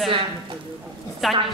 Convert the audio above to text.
W stanie.